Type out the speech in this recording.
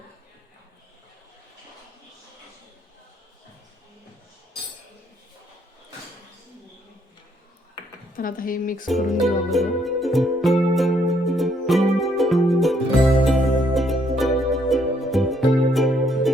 तर आता हे मिक्स करून घेऊ अगोदर.